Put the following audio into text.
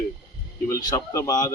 இவள் சப்த மாத.